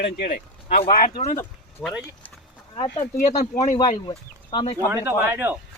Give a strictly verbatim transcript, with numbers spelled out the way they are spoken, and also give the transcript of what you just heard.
ચેડે આ વાયર તોડે ને તો ભરાઈ. આ તો તું એ તને પોણી વાળી હોય તને ખબર પાણી તો પડે. વાયડ્યો.